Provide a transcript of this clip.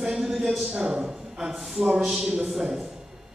Defended against error and flourish in the faith.